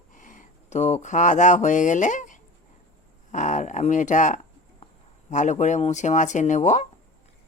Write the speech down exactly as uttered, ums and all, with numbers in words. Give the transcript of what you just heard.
তো খাওয়া দাওয়া হয়ে গেলে আর আমি এটা ভালো করে মুছে মাছে নেব।